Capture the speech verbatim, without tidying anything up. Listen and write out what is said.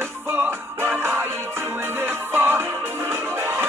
For? What are you doing it for?